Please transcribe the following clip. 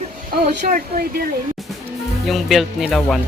Oh, short pwede rin. Yung belt nila.